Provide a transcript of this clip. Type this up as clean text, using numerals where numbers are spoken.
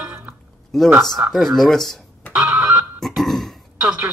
Lewis. There's Lewis.